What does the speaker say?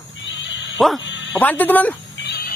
Wah, apaan itu teman?